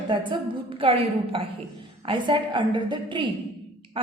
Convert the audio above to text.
शब्दाचं भूतकाळी रूप आहे. I sat under the tree.